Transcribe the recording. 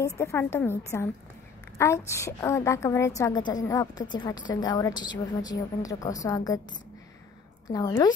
Este fantomița. Aici, dacă vreți să o agățați undeva, puteți să-i faceți o gaură, ceea ce voi face eu, pentru că o să o agăț la o luz.